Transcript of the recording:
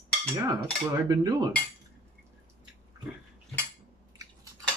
Yeah, that's what I've been doing.